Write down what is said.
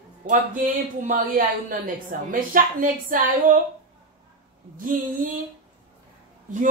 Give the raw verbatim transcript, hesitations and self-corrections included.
W ap genyen pou marye a youn nan nèg sa yo. Men chak nèg sa yo genyen.